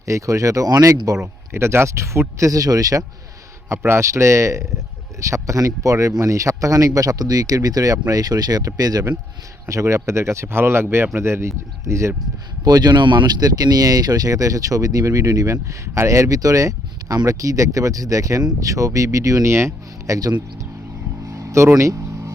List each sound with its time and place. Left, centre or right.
0.0 s speech: right
1.5 s speech: right
3.7 s speech: right
9.6 s speech: right
12.6 s speech: right
20.1 s speech: right
21.2 s vehicle: right